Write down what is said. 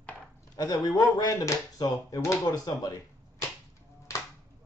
As I said, we will random it, so it will go to somebody.